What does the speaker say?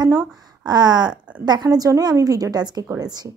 দেখানোর জন্যই আমি ভিডিওটা আজকে করেছি।